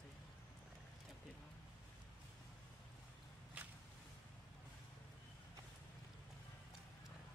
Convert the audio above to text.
ចាំទៀតមក។